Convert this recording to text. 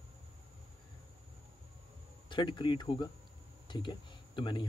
Thread create होगा, ठीक है। तो मैंने।